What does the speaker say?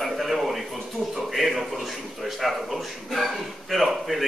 Pantaleoni, con tutto che è non conosciuto, è stato conosciuto, però quelle